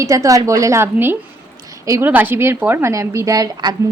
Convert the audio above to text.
এটা তো আর বলে লাভ নেই। এইগুলো বাসি বিয়ের পর, মানে বিদায়ের আগ।